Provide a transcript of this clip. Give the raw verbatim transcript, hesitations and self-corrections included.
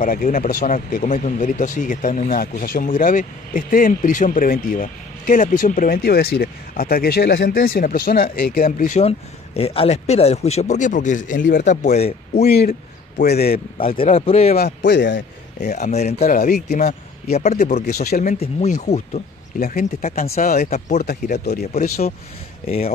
Para que una persona que comete un delito así, que está en una acusación muy grave, esté en prisión preventiva. ¿Qué es la prisión preventiva? Es decir, hasta que llegue la sentencia, una persona eh, queda en prisión eh, a la espera del juicio. ¿Por qué? Porque en libertad puede huir, puede alterar pruebas, puede eh, amedrentar a la víctima, y aparte porque socialmente es muy injusto y la gente está cansada de esta puerta giratoria. Por eso eh,